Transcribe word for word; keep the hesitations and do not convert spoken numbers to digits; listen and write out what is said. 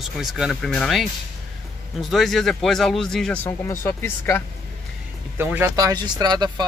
Com o scanner primeiramente. Uns dois dias depois a luz de injeção começou a piscar. Então já está registrada a